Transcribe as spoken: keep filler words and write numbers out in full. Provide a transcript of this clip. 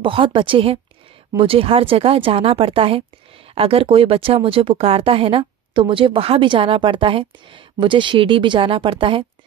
बहुत बच्चे हैं, मुझे हर जगह जाना पड़ता है। अगर कोई बच्चा मुझे पुकारता है ना तो मुझे वहाँ भी जाना पड़ता है, मुझे शिरडी भी जाना पड़ता है।